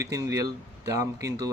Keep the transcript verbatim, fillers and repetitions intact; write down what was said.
তিন রিয়াল দাম কিন্তু।